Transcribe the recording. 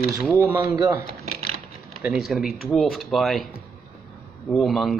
Use Warmonger, then he's going to be dwarfed by Warmonger.